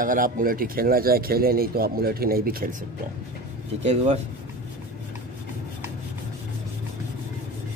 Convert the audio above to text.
अगर आप मुलेठी खेलना चाहें खेलें, नहीं तो आप मुलेठी नहीं भी खेल सकते हैं। ठीक है व्यूअर्स।